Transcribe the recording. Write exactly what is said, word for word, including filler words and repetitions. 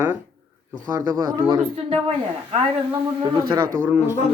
Yukarıda var duvarın. Hurunun üstünde var ya. Gayrı ıhlamurlar oluyor. Öbür tarafta hurunun üstünde.